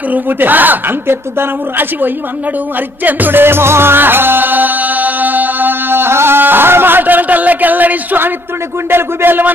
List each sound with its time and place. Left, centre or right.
0.1 s a woman's voice: right
3.0 s music: right
8.9 s a woman's voice: right